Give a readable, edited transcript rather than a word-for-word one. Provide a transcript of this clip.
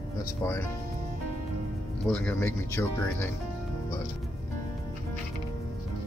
That's fine. It wasn't going to make me choke or anything, but.